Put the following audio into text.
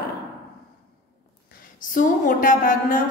શું મોટાભાગના